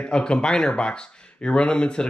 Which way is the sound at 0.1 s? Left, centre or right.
Left.